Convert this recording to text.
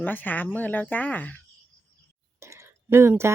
มา 3 มื้อแล้วจ้า ลืมจ้า